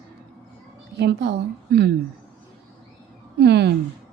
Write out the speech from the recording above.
Yan pa, oh.